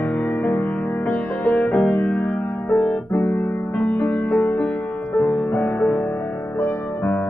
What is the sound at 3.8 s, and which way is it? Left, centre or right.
Music, left.